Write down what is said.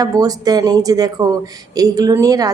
বসতেন। এই যে দেখো, এইগুলো নিয়ে।